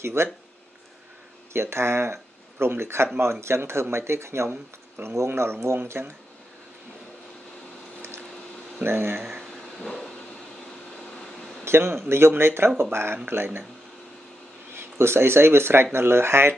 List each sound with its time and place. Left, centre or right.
0.0 s speech: right
1.5 s speech: right
5.9 s speech: right
8.8 s speech: right
11.6 s a man's voice: right
14.7 s speech: right